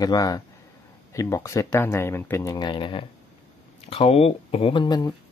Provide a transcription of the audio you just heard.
กันว่า ไอ้ box set ด้านในมันเป็นยังไงนะฮะ เขาโอ้โหมัน